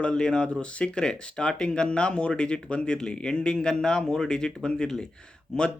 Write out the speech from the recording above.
ಏನಾದರೂ ಸಿಕ್ಕರೆ, ಸ್ಟಾರ್ಟಿಂಗನ್ನು 3 digit ಬಂದಿರಲಿ, ಎಂಡಿಂಗನ್ನು 3 digit ಬಂದಿರಲಿ, ಮಧ್ಯ.